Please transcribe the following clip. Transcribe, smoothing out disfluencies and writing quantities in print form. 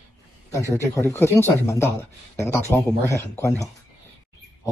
但是这块这个客厅算是蛮大的，两个大窗户，门还很宽敞。好。